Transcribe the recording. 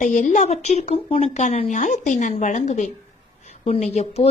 எல்லாவற்றிற்கும் உனக்கான நியாயத்தை நான் வழங்குவேன். உன்னை எப்போது